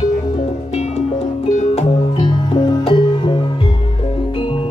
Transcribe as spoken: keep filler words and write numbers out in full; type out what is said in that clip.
(no speech)